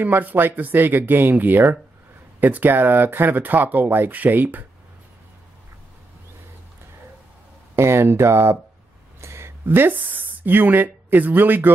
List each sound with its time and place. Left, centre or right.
0.0 s speech: right
7.7 s speech: right
9.2 s a sound: right
9.7 s speech: right